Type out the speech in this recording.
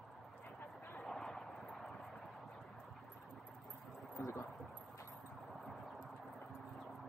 How's it going?